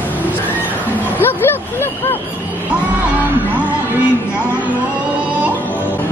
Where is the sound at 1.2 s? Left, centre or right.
Left.